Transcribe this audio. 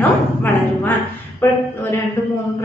വളരുവാൻ. ഇപ്പോൾ 2-3.